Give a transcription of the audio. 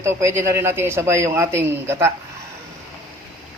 Ito, pwede na rin natin isabay yung ating gata.